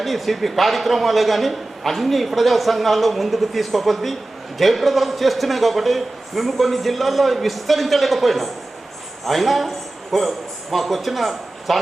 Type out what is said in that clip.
CP కార్యక్రమాలే కానీ అన్ని ప్రజా సంఘాల్లో ముందుకు తీసుకోకొద్ది జయప్రదాలు చేస్తున్నాయి కాబట్టి మేము కొన్ని జిల్లాల్లో విస్తరించలేకపోయినాం. అయినా మాకు వచ్చిన.